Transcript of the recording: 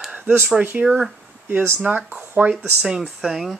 This right here is not quite the same thing.